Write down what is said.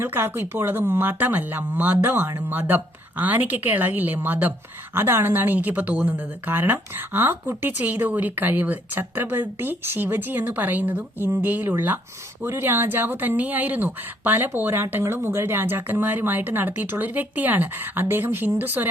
നിങ്ങൾക്കാർക്കും ഇപ്പോൾ ഉള്ളത് മതമല്ല, മതമാണ്. മതം. ആനയ്ക്കൊക്കെ ഇളകില്ലേ മതം, അതാണെന്നാണ് എനിക്കിപ്പോൾ തോന്നുന്നത്. കാരണം ആ കുട്ടി ചെയ്ത ഒരു കഴിവ്, ഛത്രപതി ശിവജി എന്ന് പറയുന്നതും ഇന്ത്യയിലുള്ള ഒരു രാജാവ് തന്നെയായിരുന്നു. പല പോരാട്ടങ്ങളും മുഗൾ രാജാക്കന്മാരുമായിട്ട് നടത്തിയിട്ടുള്ള ഒരു വ്യക്തിയാണ്. അദ്ദേഹം ഹിന്ദു.